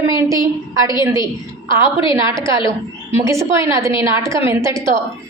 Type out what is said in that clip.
ఏంటి? అడిగింది. ఆపు నీ నాటకాలు, ముగిసిపోయినది నీ నాటకం ఇంతటితో.